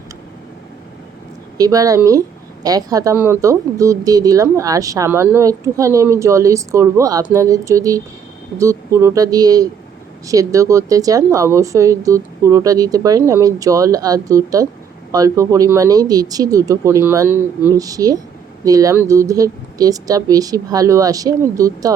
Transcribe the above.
এবার আমি এক হাতা মতো দুধ দিয়ে দিলাম, আর সামান্য একটুখানি আমি জল ইউজ করব। আপনাদের যদি দুধ পুরোটা দিয়ে সেদ্ধ করতে চান অবশ্যই দুধ পুরোটা দিতে পারেন। আমি জল আর দুধটা অল্প পরিমাণেই দিচ্ছি, দুটো পরিমাণ মিশিয়ে দিলাম। দুধের টেস্টটা বেশি ভালো আসে। আমি দুধটা